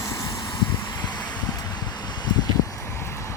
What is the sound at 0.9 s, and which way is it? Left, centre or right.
Vehicle, left.